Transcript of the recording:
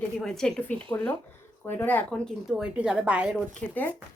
Ready হয়েছে, একটু fit করলো করে টোরে। এখন কিন্তু ও একটু যাবে বাইরে রোদ খেতে।